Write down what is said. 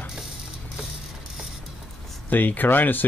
The KoronaSuper